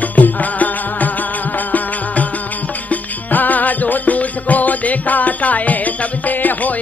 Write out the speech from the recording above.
जो तुझको देखा था ये सबसे हो।